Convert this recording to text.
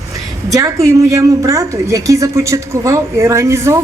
Дякую моєму брату, який започаткував і організовував.